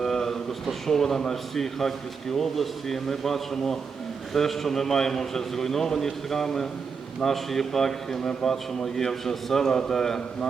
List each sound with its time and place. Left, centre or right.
0.0 s a man's voice: centre
8.2 s a man's voice: left